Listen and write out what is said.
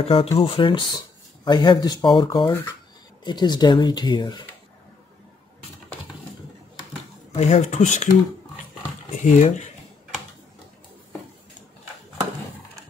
Barakatuhu friends, I have this power cord. It is damaged here. I have two screw here.